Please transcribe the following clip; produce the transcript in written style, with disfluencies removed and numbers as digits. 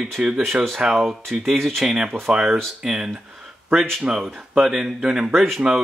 YouTube that shows how to Daisychain amplifiers in bridged mode. But in doing in bridged mode,